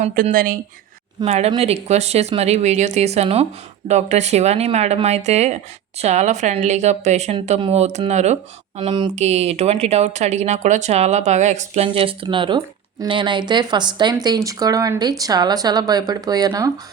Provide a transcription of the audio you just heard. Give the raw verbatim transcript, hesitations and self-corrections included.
ఉంటుందని మేడంని రిక్వెస్ట్ చేసి మరీ వీడియో తీశాను. డాక్టర్ శివాని మేడం అయితే చాలా ఫ్రెండ్లీగా పేషెంట్తో మూవ్ అవుతున్నారు. మనకి ఎటువంటి డౌట్స్ అడిగినా కూడా చాలా బాగా ఎక్స్ప్లెయిన్ చేస్తున్నారు. నేనైతే ఫస్ట్ టైం తీయించుకోవడం అండి, చాలా చాలా భయపడిపోయాను.